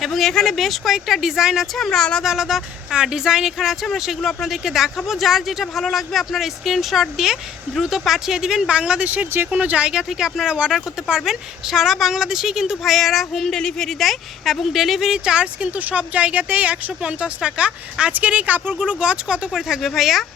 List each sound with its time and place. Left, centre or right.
0.0 s speech: centre
1.8 s speech: centre
2.2 s speech: centre
9.3 s speech: right
18.8 s speech: centre